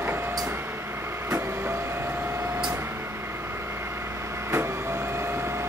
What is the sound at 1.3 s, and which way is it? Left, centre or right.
Vehicle, right.